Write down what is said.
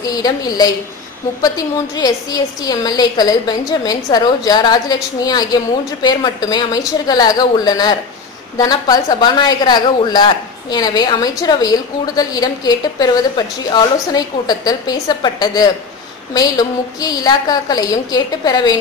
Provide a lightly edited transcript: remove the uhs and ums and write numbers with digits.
இடம் இல்லை. 33 SC ST எம்.எல்.ஏ.க்களில் Benjamin, Saroja, Rajalakshmi ஆகிய 3 பேர் மட்டுமே அமைச்சர்களாக உள்ளனர். தனபால் சபாநாயகராக உள்ளார். எனவே அமைச்சரவையில் கூடுதல் இடம் கேட்டுப் பெறுவது பற்றி ஆலோசனைக் கூட்டத்தில் பேசப்பட்டது. மேலும் முக்கிய இலாகாக்களையும் கேட்டுப் பெற வேண்டும்.